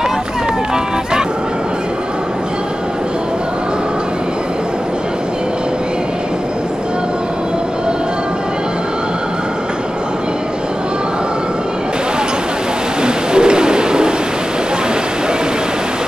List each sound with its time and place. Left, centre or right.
13.0 s bird: right